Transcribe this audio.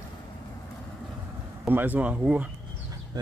Mais uma rua.